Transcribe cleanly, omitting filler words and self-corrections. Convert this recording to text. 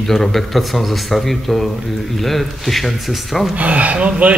Dorobek, to co on zostawił, to ile tysięcy stron? No.